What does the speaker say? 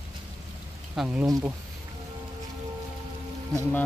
Anglum pu. Ma.